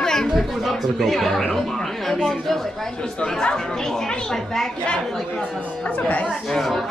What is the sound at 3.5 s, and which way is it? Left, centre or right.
Speech, centre.